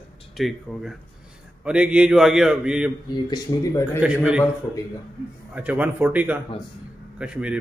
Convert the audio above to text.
ठीक हो गया। और एक ये जो आ गया, ये कश्मीरी बेड है, कश्मीरी 140 का। अच्छा, 140 का। हाँ जी। कश्मीरी।